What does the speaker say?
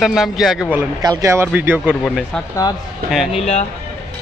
নাম কি আগে বলেন, কালকে আবার ভিডিও করবো না। সাকতাজ, হ্যাঁ। ভ্যানিলা।